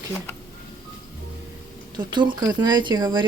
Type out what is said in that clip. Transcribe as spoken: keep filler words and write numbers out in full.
То турка, знаете, говорят.